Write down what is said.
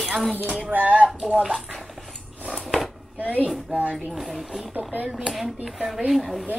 Ang hirap bumaba. Okay, galing kay Tito Kelvin and Tita Rain again.